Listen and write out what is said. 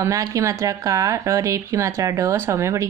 में आ की मात्रा का, र रेप की मात्रा ड, सौ में बड़ी।